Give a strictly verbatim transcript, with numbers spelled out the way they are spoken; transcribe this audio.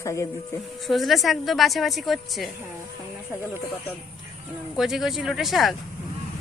শাকের দিতে। সজনে শাক তো বাছাবাছি করছে। হ্যাঁ, সজনা শাকের লোটে পাতা। কচি কচি লোটে শাক।